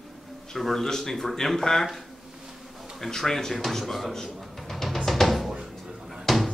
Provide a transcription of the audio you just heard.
So we're listening for impact and transient response.